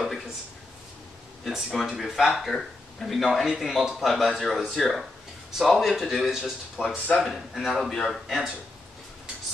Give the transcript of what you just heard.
Because it's going to be a factor, and we know anything multiplied by 0 is 0. So all we have to do is just to plug 7 in, and that'll be our answer.